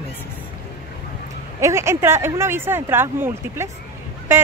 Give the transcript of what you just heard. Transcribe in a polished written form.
Meses? Es una visa de entradas múltiples.